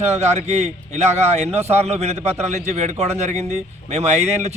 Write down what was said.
గారికి ఇలాగా ఎన్నోసార్లు వినతి పత్రాలు ఇచ్చి వేడుకోవడం జరిగింది. మేము 5 ఏళ్ళు.